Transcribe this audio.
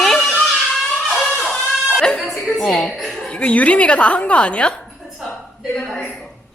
그치, 그치. 어. 이거 유림이가 다 한 거 아니야? 맞아. 내가 다 했어.